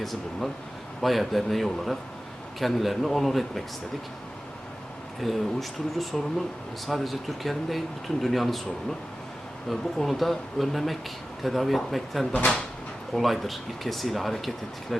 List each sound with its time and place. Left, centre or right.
0.0 s speech: centre
5.2 s speech: centre